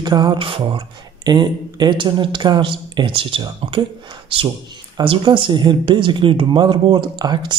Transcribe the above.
Card, for Ethernet cards, etc. Okay, so as you can see here, basically the motherboard acts.